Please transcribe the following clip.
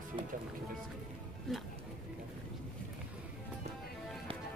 No.